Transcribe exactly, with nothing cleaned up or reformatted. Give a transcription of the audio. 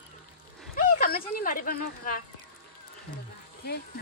Ei, kamachani mari bang no kaka.